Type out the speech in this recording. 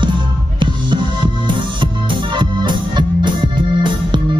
(no speech)